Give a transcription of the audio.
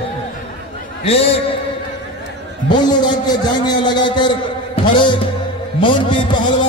एक ब्लू रंग के जांगिया लगाकर खड़े मोंटी पहलवान।